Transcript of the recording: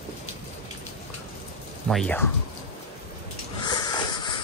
まあいいや。